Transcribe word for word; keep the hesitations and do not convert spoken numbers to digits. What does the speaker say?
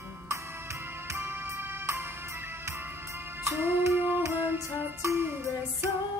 조용한 찻집에서.